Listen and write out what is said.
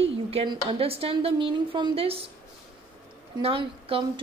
You can understand the meaning from this. Now come to